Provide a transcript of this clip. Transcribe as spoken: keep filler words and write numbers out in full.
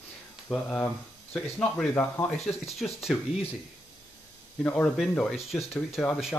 But um, so it's not really that hard. It's just it's just too easy. You know, Aurobindo, it's just too Teilhard.